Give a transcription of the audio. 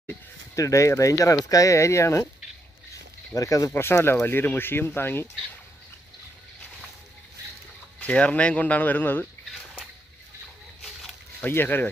ഇത്തിരി ഡേഞ്ചർ റിസ്ക്കായ ഏരിയയാണ്. ഇവർക്കത് പ്രശ്നമല്ല. വലിയൊരു മുഷിയും താങ്ങി ചേർന്നേം കൊണ്ടാണ് വരുന്നത്. പയ്യെ കയറി.